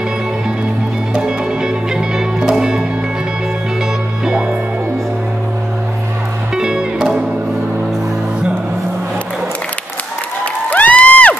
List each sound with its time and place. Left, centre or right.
1.1 s music: centre
4.2 s music: centre
6.5 s music: centre
10.4 s cheering: left